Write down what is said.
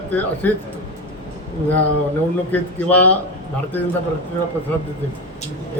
ते अशीच निवडणुकीत किंवा भारतीय जनता पार्टीला प्रतिसाद देतील.